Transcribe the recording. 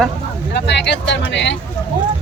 তার মানে।